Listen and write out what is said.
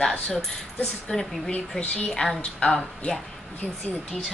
That. So this is going to be really pretty, and yeah, you can see the detail.